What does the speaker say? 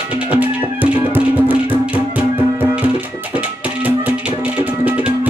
(no speech)